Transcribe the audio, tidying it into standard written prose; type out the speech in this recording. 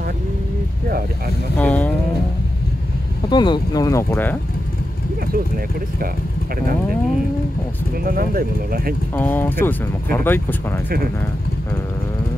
りてありますけど。ほとんど乗るのはこれ？今そうですね、これしかあれなんで、そんな何台も乗らない。ああ、そうですね。もう体1個しかないですからね。へえ。